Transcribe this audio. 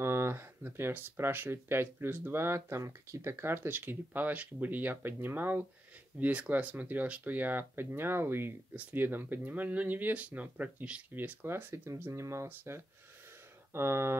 Например, спрашивали 5 плюс 2, там какие-то карточки или палочки были, я поднимал. Весь класс смотрел, что я поднял, и следом поднимали. Ну, не весь, но практически весь класс этим занимался.